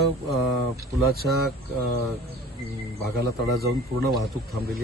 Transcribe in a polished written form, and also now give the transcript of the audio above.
पुलाच्या भागाला तडा जाऊन पूर्ण वाहतूक थांबलेली.